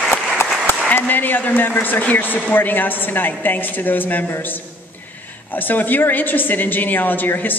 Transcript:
And many other members are here supporting us tonight, thanks to those members. So if you are interested in genealogy or history,